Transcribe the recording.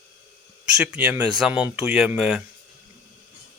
Przypniemy, zamontujemy.